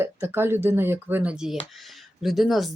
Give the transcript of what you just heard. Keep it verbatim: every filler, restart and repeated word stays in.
Така людина, як ви, Надія, людина з